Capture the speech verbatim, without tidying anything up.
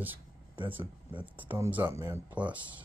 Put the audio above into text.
That's a that's thumbs up, man. Plus.